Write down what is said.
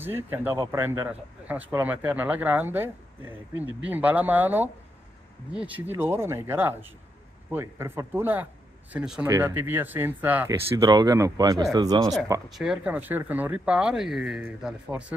Che andavo a prendere alla scuola materna alla grande, quindi bimba alla mano, 10 di loro nei garage. Poi per fortuna se ne sono andati via senza... Che si drogano qua in questa zona. Certo, cercano ripari dalle forze.